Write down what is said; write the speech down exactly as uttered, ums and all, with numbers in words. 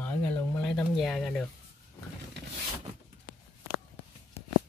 Mở ra luôn mới lấy tấm da ra được.